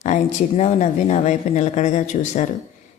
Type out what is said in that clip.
ఆయన చిరునవ్వు నవ్వి నా వైపు నిలకడగా చూశారు.